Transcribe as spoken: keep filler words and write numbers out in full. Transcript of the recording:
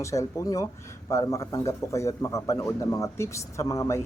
Cellphone nyo para makatanggap po kayo at makapanood ng mga tips sa mga may